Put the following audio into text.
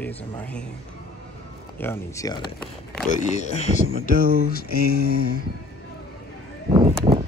It's in my hand. Y'all need to see all that. But yeah, some of those and.